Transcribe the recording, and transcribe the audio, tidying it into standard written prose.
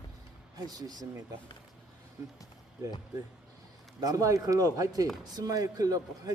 할 수 있습니다. 네. 네. 스마일 클럽 화이팅! 스마일 클럽.